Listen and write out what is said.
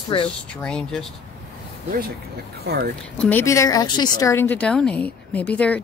Through. The strangest. There's a card. Well, maybe they're actually starting to donate. Maybe they're